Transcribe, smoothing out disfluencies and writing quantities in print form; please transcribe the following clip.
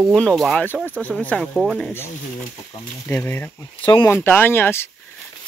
Uno va, estos son zanjones. De veras, pues. Son montañas.